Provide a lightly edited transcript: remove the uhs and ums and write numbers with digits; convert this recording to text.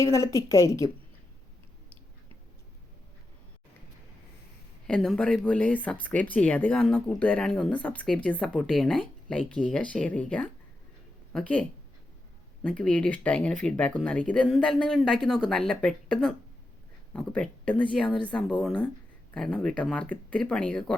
നല്ല തിക്കായിരിക്കും. എന്നും പറയും പോലെ സബ്സ്ക്രൈബ് ചെയ്യാതെ കാണുന്ന കൂട്ടുകാരാണെങ്കിൽ ഒന്ന് സബ്സ്ക്രൈബ് ചെയ്ത് സപ്പോർട്ട് ചെയ്യണേ. ലൈക്ക് ചെയ്യുക, ഷെയർ ചെയ്യുക. ഓക്കെ, നിങ്ങൾക്ക് വീഡിയോ ഇഷ്ടമായി ഇങ്ങനെ ഫീഡ്ബാക്ക് ഒന്ന് അറിയിക്കുക. ഇത് എന്തായാലും നിങ്ങൾ ഉണ്ടാക്കി നോക്ക്. നല്ല പെട്ടെന്ന് നമുക്ക് പെട്ടെന്ന് ചെയ്യാവുന്നൊരു സംഭവമാണ്. കാരണം വീട്ടമ്മമാർക്ക് ഇത്തിരി പണിയൊക്കെ.